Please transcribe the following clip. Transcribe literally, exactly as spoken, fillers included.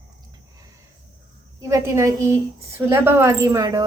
ಇವತ್ತಿನ ಈ ಸುಲಭವಾಗಿ ಮಾಡೋ.